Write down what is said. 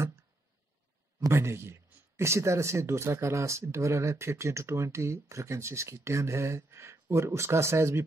बनेगी। इसी तरह से दूसरा क्लास इंटरवल है 15 टू 20, फ्रिक्वेंसी इसकी 10 है और उसका साइज भी।